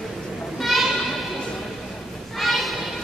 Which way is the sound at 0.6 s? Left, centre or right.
Centre.